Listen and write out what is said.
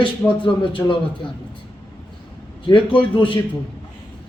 માત્ર અમે ચલાવવા તૈયાર નથી. જે કોઈ દોષિત હોય.